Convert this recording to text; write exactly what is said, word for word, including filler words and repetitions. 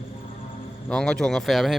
น้องเขาชงกาแฟไปให้